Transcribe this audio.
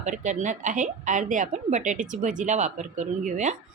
वापर करणार आहे, अर्धे आपण बटाट्याची भजीला वापर करून घेऊया.